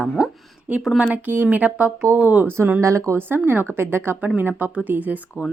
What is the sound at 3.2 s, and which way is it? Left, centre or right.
A woman's voice, right.